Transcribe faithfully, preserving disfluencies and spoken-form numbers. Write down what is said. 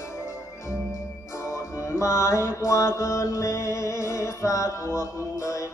Một mai qua cơn mê xa cuộc đời.